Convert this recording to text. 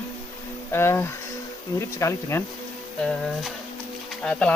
Mirip sekali dengan telapak.